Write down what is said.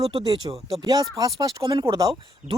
উত্তর দিয়েছো। তো viewers, first first comment করে দাও।